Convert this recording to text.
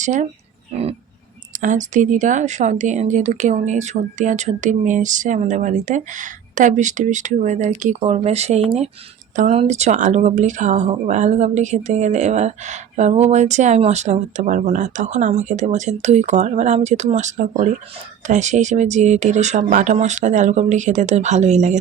আজ দিদিরা সব দিন যেহেতু কেউ নেই, সর্দি আর সর্দির মেয়ে এসছে আমাদের বাড়িতে, তাই বৃষ্টি বৃষ্টি ওয়েদার কী করবে সেই নিয়ে তখন আমি চ আলু কাবলি খাওয়া হোক। এবার আলু কাবলি খেতে গেলে এবার এবার ও বলছে আমি মশলা করতে পারবো না, তখন আমাকে দিয়ে বলছে তুই কর। এবার আমি যেহেতু মশলা করি, তাই সেই হিসেবে জিরে টিরে সব বাটা মশলা দিয়ে আলু কাবলি খেতে তো ভালোই লাগে।